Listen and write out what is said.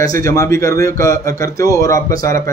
पैसे जमा भी करते हो और आपका सारा पैसा।